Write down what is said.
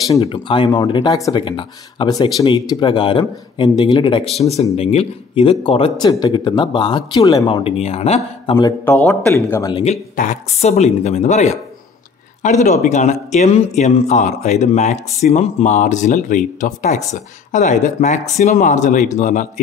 കിട്ടും, ആ എമൗണ്ടിന് ടാക്സ് അടയ്ക്കേണ്ട. അപ്പോൾ സെക്ഷൻ 8 പ്രകാരം എന്തെങ്കിലും ഡിഡക്ഷൻസ് ഉണ്ടെങ്കിൽ ഇത് കുറച്ചിട്ട് കിട്ടുന്ന ബാക്കിയുള്ള എമൗണ്ടിനെയാണ് നമ്മൾ ടോട്ടൽ ഇൻകം അല്ലെങ്കിൽ ടാക്സബിൾ ഇൻകം എന്ന് പറയാം. അടുത്ത ടോപ്പിക്കാണ് MMR, അതായത് maximum marginal rate of tax. അതായത് maximum marginal rate എന്ന് പറഞ്ഞാൽ